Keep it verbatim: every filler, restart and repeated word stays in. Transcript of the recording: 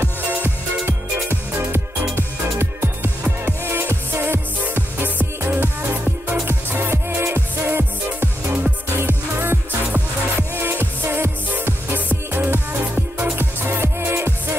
(no speech)